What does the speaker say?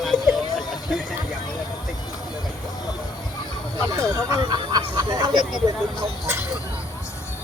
คอนเสิร์ตเขาก็ เล่นกันอยู่นะ